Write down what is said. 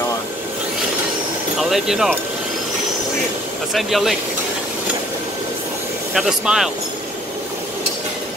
On. I'll let you know. I'll send you a link. Got a smile.